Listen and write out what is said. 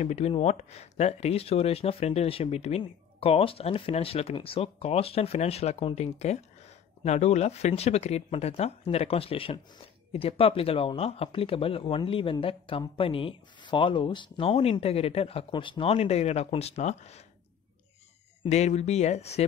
Between what? The restoration of friendly relation between cost and financial accounting. So cost and financial accountingக்கு நடுவில் ஃப்ரெண்ட்ஷிப்பை create பண்ணுறது தான் இந்த reconciliation. இது எப்போ applicable ஆகும்னா, applicable only when the company follows non integrated accounts. Non integrated அக்கௌண்ட்ஸ்னால் there will be a